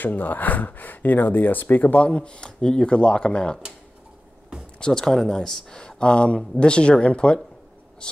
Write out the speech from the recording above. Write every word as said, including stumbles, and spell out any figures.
The, you know, the uh, speaker button, you, you could lock them out. So it's kinda nice. Um, this is your input.